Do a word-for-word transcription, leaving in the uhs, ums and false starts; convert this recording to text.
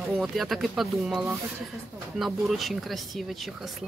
Вот, я так и подумала. Набор очень красивый, Чехословакия.